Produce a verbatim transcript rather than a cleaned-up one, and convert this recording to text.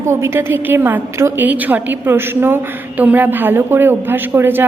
কবিতা থেকে মাত্র এই ছটি প্রশ্ন তোমরা ভালো করে অভ্যাস করে যাও।